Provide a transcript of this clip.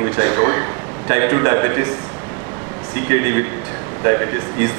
Which I told, type 2 diabetes, CKD with diabetes is